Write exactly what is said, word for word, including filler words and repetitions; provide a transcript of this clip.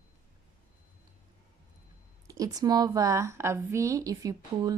It's more of a, a V if you pull.